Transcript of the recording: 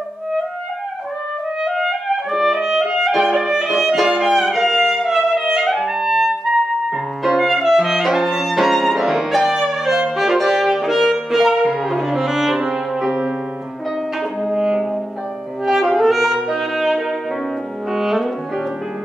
(no speech)